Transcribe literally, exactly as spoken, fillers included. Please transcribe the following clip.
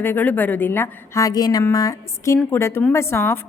ಬರುವುದಿಲ್ಲ. ಹಾಗೆ ನಮ್ಮ ಸ್ಕಿನ್ ಕೂಡ ತುಂಬ ಸಾಫ್ಟ್.